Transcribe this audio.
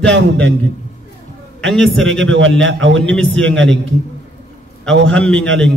Daru dangi. An ŋe sere gebe walla, a wo nimisiye ŋa lenki, a wo hammi ŋa lenki.